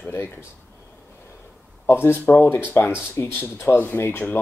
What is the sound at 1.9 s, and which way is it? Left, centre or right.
Speech, left.